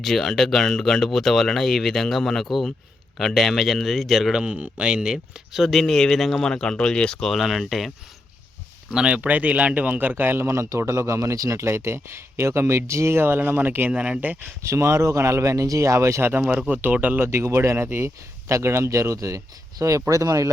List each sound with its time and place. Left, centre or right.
0.0 s speech: centre
7.3 s speech: centre
8.9 s speech: centre
13.9 s speech: centre
14.6 s speech: right
16.3 s speech: right
17.2 s speech: right